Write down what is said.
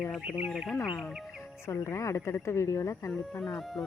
அப்படிங்கிறத நான் சொல்கிறேன். அடுத்தடுத்த வீடியோவில் கண்டிப்பாக நான் அப்லோட்.